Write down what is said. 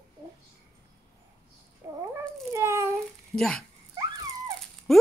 Ya.